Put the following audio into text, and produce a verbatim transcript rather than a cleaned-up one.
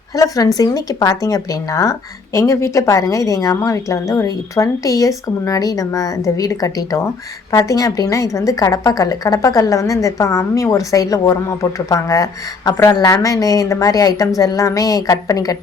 Hello friends, இன்றைக்கி பார்த்தீங்க அப்படின்னா எங்கள் வீட்டில் பாருங்கள், இது எங்கள் அம்மா வீட்டில் வந்து ஒரு டுவெண்ட்டி இயர்ஸ்க்கு முன்னாடி நம்ம இந்த வீடு கட்டிட்டோம். பார்த்தீங்க அப்படின்னா இது வந்து கடப்பாக்கல். கடப்பாக்கல்லில் வந்து இந்த இப்போ அம்மி ஒரு சைடில் ஓரமாக போட்டிருப்பாங்க. அப்புறம் லெமனு இந்த மாதிரி ஐட்டம்ஸ் எல்லாமே கட் பண்ணி கட்.